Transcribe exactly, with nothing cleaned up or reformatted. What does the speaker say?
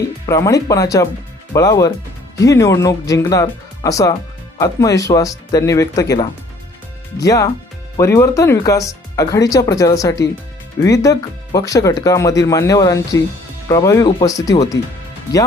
प्रामाणिकपणाच्या बळावर ही निवडणूक जिंकणार असा आत्मविश्वास त्यांनी व्यक्त केला. या परिवर्तन विकास आघाडीच्या प्रचारासाठी विविध पक्षघटकामधील मान्यवरांची प्रभावी उपस्थिती होती. या.